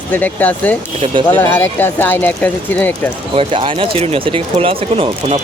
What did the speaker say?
একটা আছে, একটা bracelet। গলার হার একটা আছে, আয়না একটা আছে, চিরুনি একটা আছে। ও, একটা আয়না চিরুনি আছে। এটা কি খোলা আছে কোনো?